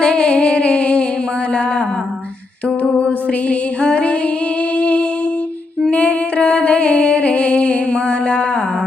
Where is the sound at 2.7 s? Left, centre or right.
Left.